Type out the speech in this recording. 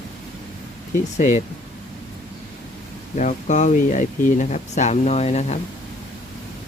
พิเศษ แล้วก็ VIP นะครับ3นอยนะครับ